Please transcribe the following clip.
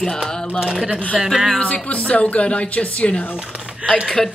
Like, Couldn't zone out. The music was so good, I just, you know, I could.